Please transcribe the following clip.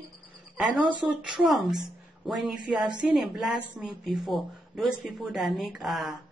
And also trunks. When if you have seen a blacksmith before, those people that make